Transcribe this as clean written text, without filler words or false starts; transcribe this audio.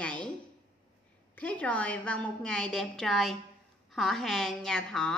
Nhảy. Thế rồi vào một ngày đẹp trời, họ hàng nhà thỏ.